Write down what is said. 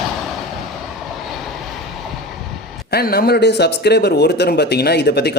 and நம்மளுடைய subscriber ஒருத்தரும் பார்த்தீங்கன்னா இதை பற்றி